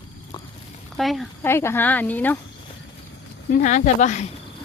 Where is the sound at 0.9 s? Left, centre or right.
Centre.